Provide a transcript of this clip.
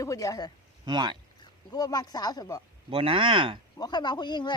ผู้เดียวเหรอ ห่วย กูว่ามักสาวซะบ่ บ่นะ บ่เคยมักผู้หญิงเลย